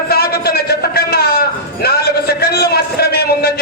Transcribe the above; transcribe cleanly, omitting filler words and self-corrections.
సాగుతున్న జత కన్నా 4 సెకండ్లు మాత్రమే ముందంజ.